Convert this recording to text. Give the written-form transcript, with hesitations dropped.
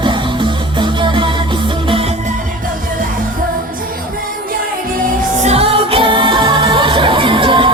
강렬한 이 순간 나를 던져. 번지는 열기 속에.